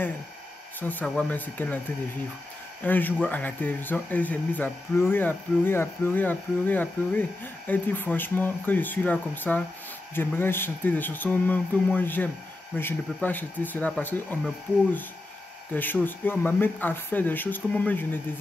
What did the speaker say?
Elle, sans savoir même ce qu'elle est en train de vivre. Un jour à la télévision, elle s'est mise à pleurer, à pleurer, à pleurer, à pleurer, à pleurer. Elle dit franchement que je suis là comme ça, j'aimerais chanter des chansons même que moi j'aime, mais je ne peux pas chanter cela parce qu'on me pose des choses et on m'amène à faire des choses que moi-même je ne désire.